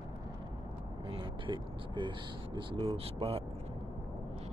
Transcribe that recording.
And I picked this little spot.